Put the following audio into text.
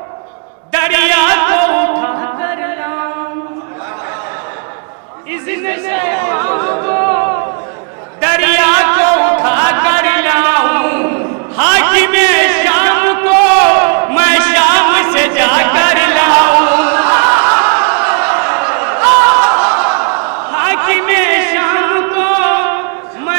दरिया को उठा कर लाऊं, इज़्न से पाऊं को दरिया को उठा कर लाऊं, हाकिम शाम को मैं शाम से जाकर लाऊं, हाकिम शाम को मैं।